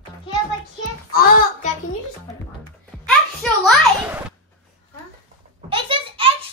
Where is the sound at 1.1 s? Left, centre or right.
Left.